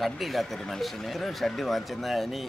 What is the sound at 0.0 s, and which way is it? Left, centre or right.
Speech, centre.